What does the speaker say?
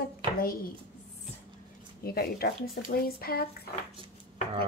Ablaze. You got your Darkness Ablaze pack?